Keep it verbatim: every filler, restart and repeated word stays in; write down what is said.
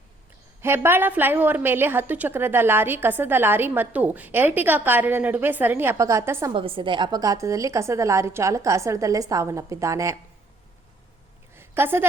Hebbal flyover ಮೇಲೆ ಹತ್ತು ಚಕ್ರದ ಲಾರಿ, ಕಸದ ಲಾರಿ ಮತ್ತು ಎರ್ಟಿಗಾ ಕಾರಿನ ನಡುವೆ ಸರಣಿ ಅಪಘಾತ ಸಂಭವಿಸಿದೆ. ಅಪಘಾತದಲ್ಲಿ ಕಸದ ಲಾರಿ ಚಾಲಕ ಸ್ಥಳದಲ್ಲೇ ಸಾವನ್ನಪ್ಪಿದ್ದಾನೆ. ಕಸದ.